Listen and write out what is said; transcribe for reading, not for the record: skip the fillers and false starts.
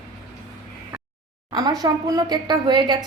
আমার সম্পূর্ণ কেকটা হয়ে গেছে।